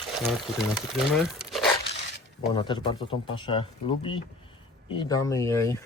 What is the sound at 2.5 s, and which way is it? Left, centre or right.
Speech, centre.